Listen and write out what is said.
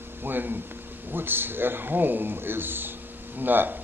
When what's at home is not